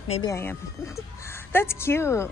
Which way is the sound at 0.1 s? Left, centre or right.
Centre.